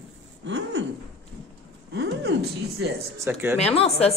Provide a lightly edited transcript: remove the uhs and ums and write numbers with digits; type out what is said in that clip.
Jesus. Is that good? Mamaw says.